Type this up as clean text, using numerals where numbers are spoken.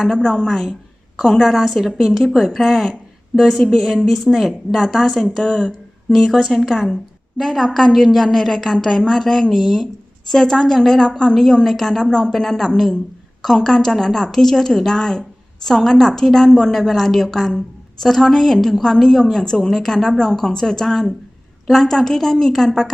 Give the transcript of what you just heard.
รับรองใหม่ของดาราศิลปินที่เผยแพร่โดย CBN Business Data Center นี้ก็เช่นกัน ได้รับการยืนยันในรายการไตรมาสแรกนี้ เซียจ้านยังได้รับความนิยมในการรับรองเป็นอันดับหนึ่งของการจัดอันดับที่เชื่อถือได้สองอันดับที่ด้านบนในเวลาเดียวกัน สะท้อนให้เห็นถึงความนิยมอย่างสูงในการรับรองของเซียจ้าน หลังจากที่ได้มีการประกาศ